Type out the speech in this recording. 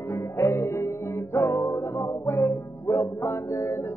Hey, tow them away, we'll plunder the